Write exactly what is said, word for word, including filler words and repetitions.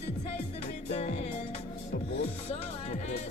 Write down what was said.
Это собор.